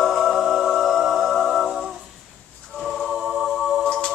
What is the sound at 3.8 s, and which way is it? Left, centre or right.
Music, centre.